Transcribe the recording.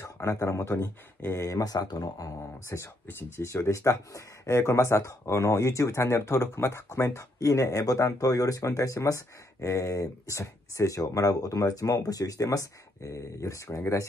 あなたのもとに、マサトの聖書一日一章でした。このマサトの YouTube チャンネル登録、またコメント、いいね、ボタン等よろしくお願いします。一緒に聖書を学ぶお友達も募集しています。よろしくお願いいたします。